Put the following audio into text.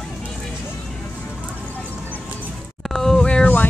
So we're